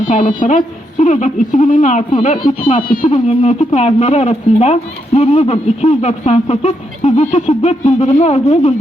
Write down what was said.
Paylaşarak 1 Ocak 2016 ile 3 Mart 2022 tarihleri arasında 20.298 fiziki şiddet bildirimi olduğunu bildirdi.